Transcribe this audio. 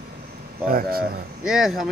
But Excellent. Yeah, I mean.